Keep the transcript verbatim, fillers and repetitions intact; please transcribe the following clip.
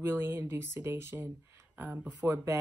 Really induce sedation um, before bed.